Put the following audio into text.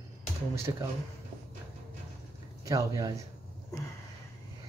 तो मिस्टर काऊ, क्या हो गया आज?